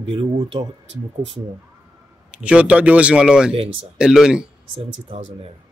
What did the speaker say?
Béèrè owó tọ́ tí mo kó fún wọn. Ṣé o tọ́jú owó sí wọn lọ́wọ́ ni? Bẹ́ẹ̀ ni sà. Èló ni? ₦70,000.